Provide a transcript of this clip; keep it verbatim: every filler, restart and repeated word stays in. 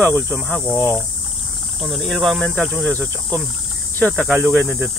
휴학을 좀 하고 오늘은 일광 멘탈 중에서 조금 쉬었다 가려고 했는데.